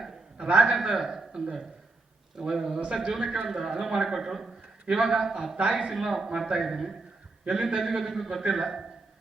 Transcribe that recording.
ರಾಜ್ ಅಂತ ಒಂದು ಹೊಸ ಜೀವನಕ್ಕೆ ಒಂದು ಅನುವು ಮಾಡಿಕೊಟ್ರು. ಇವಾಗ ಆ ತಾಯಿ ಸಿನಿಮಾ ಮಾಡ್ತಾ ಇದ್ದೀನಿ. ಎಲ್ಲಿಂದ ಎಲ್ಲಿಗೆ ನಿಮ್ಗೆ ಗೊತ್ತಿಲ್ಲ.